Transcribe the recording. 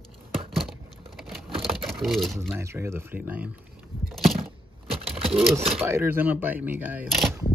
Ooh, this is nice right here, the Fleet 9. Ooh, a spider's gonna bite me, guys.